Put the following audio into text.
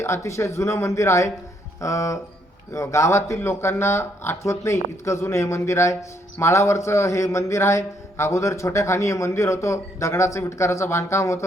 अतिशय जुनं मंदिर आहे. गावातील लोकांना आठवत नाही इतकं जुनं हे मंदिर आहे. माळावरचं हे मंदिर आहे. अगोदर छोट्या खाणी हे मंदिर होतं, दगडाचं विटकाराचं बांधकाम होतं.